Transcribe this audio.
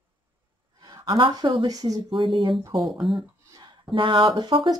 And I feel this is really important. Now, the Foggers